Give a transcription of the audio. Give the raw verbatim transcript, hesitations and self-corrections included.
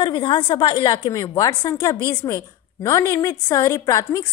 विधानसभा इलाके में वार्ड संख्या बीस में नवनिर्मित शहरी प्राथमिक।